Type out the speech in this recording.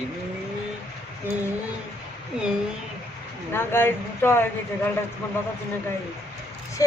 না গাইস, মোটা হয়ে গেছে গালটা, তোমার বাবা না গাইস।